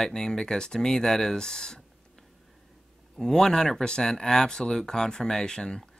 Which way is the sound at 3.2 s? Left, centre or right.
Centre.